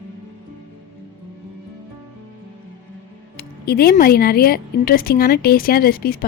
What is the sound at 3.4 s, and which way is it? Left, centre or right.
Speech, left.